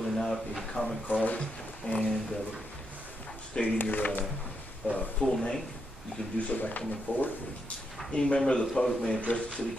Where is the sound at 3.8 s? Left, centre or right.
Left.